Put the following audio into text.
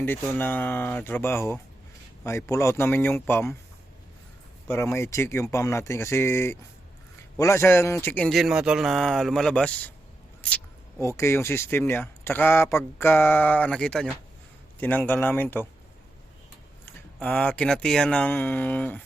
Dito na trabaho ay pull out namin yung pump para ma-check yung pump natin kasi wala siyang check engine, mga tol, na lumalabas. Okay yung system niya. Tsaka pagka nakita nyo, tinanggal namin to. Kinatihan ng